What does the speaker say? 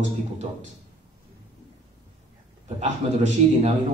Most people don't. But Ahmad Rashidi now, you know